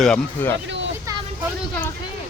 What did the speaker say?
ลือมเผือก ไปดูจระเข้